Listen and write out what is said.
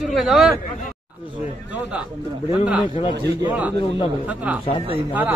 रुपये जाओ। 14, बड़े बड़े खड़ा ठीक है, उधर उन्ना नुकसान तो ही ना।